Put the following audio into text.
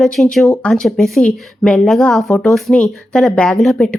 ఆలోచించు అని చెప్పేసి మెల్లగా ఆ ఫొటోస్ని తన బ్యాగ్లో పెట్టు.